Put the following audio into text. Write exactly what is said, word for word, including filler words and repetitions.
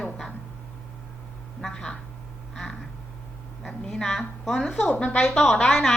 ยวกัน นะคะ อ่า แบบนี้นะ เพราะฉะนั้นสูตรมันไปต่อได้นะ